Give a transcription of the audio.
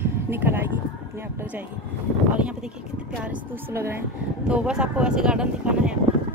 निकल आएगी, अपने आप लग जाएगी। और यहाँ पे देखिए कितने प्यारे से दोस्तों लग रहे हैं। तो बस आपको ऐसे गार्डन दिखाना है।